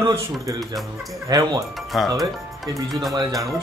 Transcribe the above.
જ શૂટ કર્યું છે અમે, ઓકે, હેવમોર. હવે એ બીજું તમારે જાણવું.